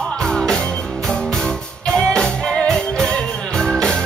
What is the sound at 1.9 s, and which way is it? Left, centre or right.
Music, centre.